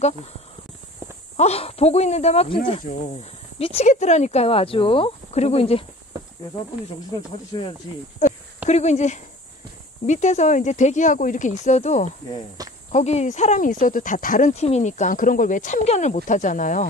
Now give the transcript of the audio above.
그러니까 보고 있는데 막 진짜 미치겠더라니까요, 아주. 그리고 이제 여자분이 정신을 차리셔야지. 그리고 이제 밑에서 이제 대기하고 이렇게 있어도 예. 거기 사람이 있어도 다 다른 팀이니까 그런 걸 왜 참견을 못 하잖아요.